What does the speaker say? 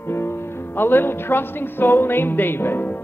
A little trusting soul named David.